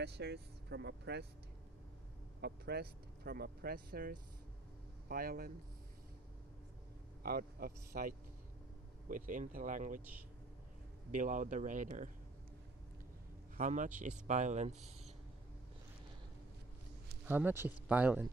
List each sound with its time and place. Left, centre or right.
0.0 s speech: right
2.4 s speech: right
7.2 s speech: right
11.1 s speech: right
13.6 s speech: right
17.3 s speech: centre